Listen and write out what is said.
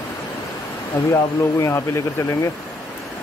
अभी आप लोगों को यहाँ पे लेकर चलेंगे।